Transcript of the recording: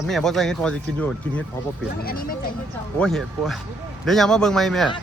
แม่บ่ใส่เห็ดเผาะสิกินอยู่ กินเห็ดเผาะบ่เป็น อันนี้ไม่ใส่เห็ดเผาะ โอ้ เห็ดเผาะ เดี๋ยวย่างมาเบิ่งใหม่แม่